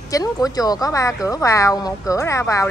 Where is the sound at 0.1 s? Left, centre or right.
Centre.